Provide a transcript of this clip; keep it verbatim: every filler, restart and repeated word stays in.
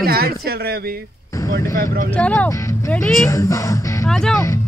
Ads चल रहे हैं अभी, Spotify problem. चलो रेडी, आ जाओ।